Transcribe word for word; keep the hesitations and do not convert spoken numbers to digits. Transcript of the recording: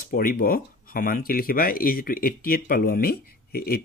পৰিব সমান কি লিখিবা? এই যিটো এইট্টি এইট পালোঁ আমি, সেই।